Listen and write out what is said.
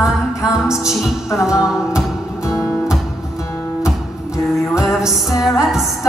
Comes cheap and alone. Do you ever stare at the stars?